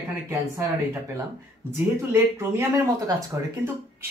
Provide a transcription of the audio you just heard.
এখানে ক্যান্সার আর এটা পেলাম। যেহেতু লেড ক্রোমিয়ামের মতো কাজ করে, কিন্তু